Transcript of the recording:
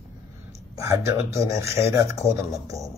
Waxaa dhici doona in khayraadkooda la boobo.